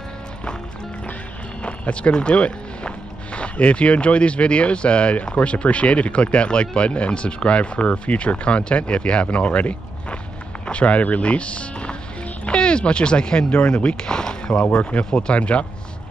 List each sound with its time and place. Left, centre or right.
1.6 s speech: left
14.6 s speech: left